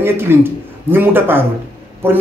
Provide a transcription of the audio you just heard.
Kiliŋ ti, ɲiŋ mu departoo ti.